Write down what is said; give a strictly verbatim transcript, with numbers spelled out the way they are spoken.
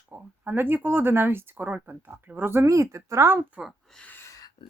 А на дні колоди навіть король Пентаклів. Розумієте, Трамп.